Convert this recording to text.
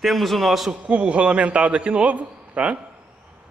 Temos o nosso cubo rolamentado aqui novo, tá?